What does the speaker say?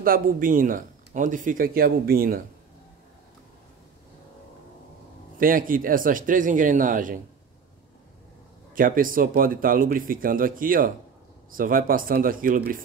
Da bobina, onde fica aqui a bobina? Tem aqui essas três engrenagens que a pessoa pode estar lubrificando aqui, ó. Só vai passando aqui.